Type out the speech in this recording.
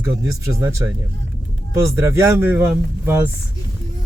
Zgodnie z przeznaczeniem. Pozdrawiamy Was.